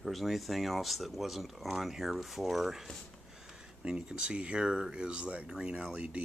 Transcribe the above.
If there's anything else that wasn't on here before, I mean, you can see here is that green LED.